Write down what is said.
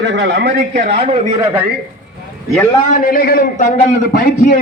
அமெரிக்க ராணுவ வீரர்கள் எல்லா நிலைகளும் தங்களது பயிற்சியை.